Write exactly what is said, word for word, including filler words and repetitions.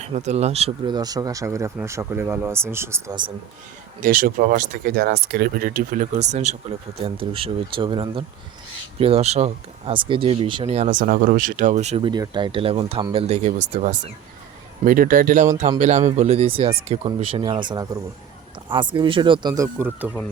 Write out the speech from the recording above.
রহমতুল্লাহ। সুপ্রিয় দর্শক, আশা করি আপনারা সকলে ভালো আছেন, সুস্থ আছেন। দেশ ও প্রবাস থেকে যারা আজকের এই ভিডিওটি ফলো করছেন, সকলের প্রতি আন্তরিক শুভেচ্ছা, অভিনন্দন। প্রিয় দর্শক, আজকে যে বিষয় নিয়ে আলোচনা করবো সেটা অবশ্যই ভিডিওর টাইটেল এবং থাম্বনেল দেখে বুঝতে পারছেন। ভিডিও টাইটেল এবং থাম্বনেলে আমি বলে দিয়েছি আজকে কোন বিষয় নিয়ে আলোচনা করব। তো আজকের বিষয়টা অত্যন্ত গুরুত্বপূর্ণ।